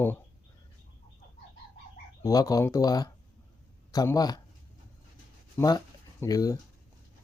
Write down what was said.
หัวของตัว คำว่า มะ หรือ